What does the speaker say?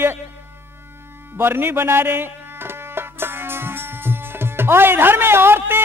बरनी बना रहे और इधर में औरतें।